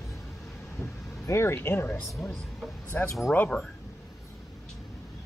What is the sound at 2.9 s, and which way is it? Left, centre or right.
Speech, left.